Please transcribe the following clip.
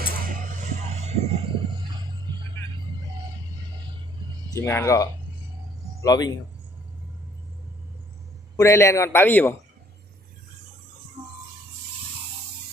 ทีมงานก็ รอวิ่งครับ ผู้ใดแลนก่อนป้าวี่บ่